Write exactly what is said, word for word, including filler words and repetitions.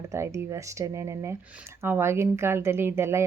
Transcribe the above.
ಇದ್ದೀವಿ ಅಷ್ಟೇ. ನೆನ್ನೆ ಆವಾಗಿನ ಕಾಲದಲ್ಲಿ ಇದೆಲ್ಲ.